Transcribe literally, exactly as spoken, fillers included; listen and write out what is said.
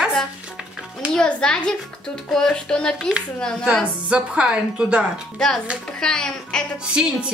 У нее сзади тут кое-что написано. Но... Да, запхаем туда. Да, запхаем этот синтез.